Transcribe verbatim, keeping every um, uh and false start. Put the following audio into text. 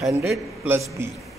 hundred plus B.